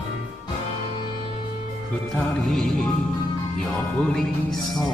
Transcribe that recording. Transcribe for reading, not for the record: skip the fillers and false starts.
二人寄り添。